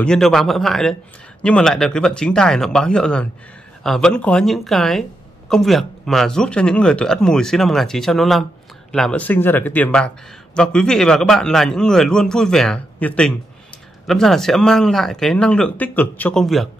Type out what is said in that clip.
Nhân đeo bám hãm hại đấy, nhưng mà lại được cái vận chính tài nó cũng báo hiệu rằng vẫn có những cái công việc mà giúp cho những người tuổi Ất Mùi sinh năm 1955 là vẫn sinh ra được cái tiền bạc. Và quý vị và các bạn là những người luôn vui vẻ, nhiệt tình, đâm ra là sẽ mang lại cái năng lượng tích cực cho công việc.